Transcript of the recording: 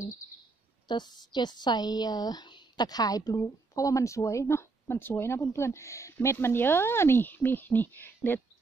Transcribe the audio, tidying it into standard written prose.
จะใส่ ตะข่ายปลูก เพราะว่ามันสวยเนาะมันสวยนะเพื่อนๆเม็ดมันเยอะนี่มีนี่เดี๋ยว